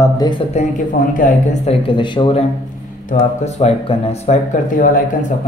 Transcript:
आप देख सकते हैं कि फ़ोन के आइकन इस तरीके से शो हो रहे हैं, तो आपको स्वाइप करना है। स्वाइप करते ही वाला आइकन।